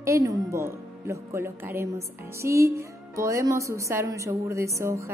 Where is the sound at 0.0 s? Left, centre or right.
Centre.